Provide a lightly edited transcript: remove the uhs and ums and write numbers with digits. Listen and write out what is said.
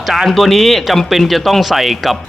จานตัวนี้จำเป็นจะต้องใส่กับ